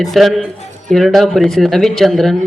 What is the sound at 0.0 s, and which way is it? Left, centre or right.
Speech, centre.